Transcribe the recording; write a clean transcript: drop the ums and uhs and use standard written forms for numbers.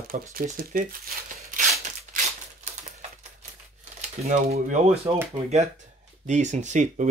Toxtricity. You know, we always hope we get decent seed, but we